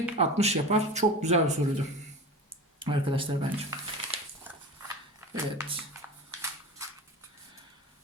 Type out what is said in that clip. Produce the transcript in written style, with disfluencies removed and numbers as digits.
60 yapar. Çok güzel bir soruydu arkadaşlar bence. Evet.